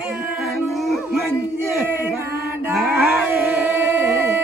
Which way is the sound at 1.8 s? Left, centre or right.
Centre.